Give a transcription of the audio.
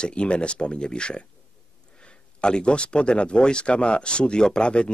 Se ime ne spominje više. Ali Gospode nad vojskama sudio pravedni.